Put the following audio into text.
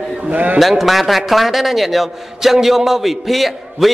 នឹងអាត្មាថាខ្លះទេណាញាតិញោម។ ចឹងយកមកវិភាគ។